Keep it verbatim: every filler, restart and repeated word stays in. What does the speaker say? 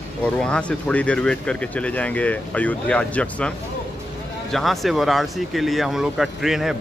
और वहाँ से थोड़ी देर वेट करके चले जाएंगे अयोध्या जंक्शन, जहाँ से वाराणसी के लिए हम लोग का ट्रेन है।